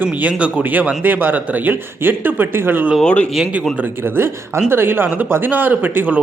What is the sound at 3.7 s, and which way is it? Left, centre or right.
A man's voice, right.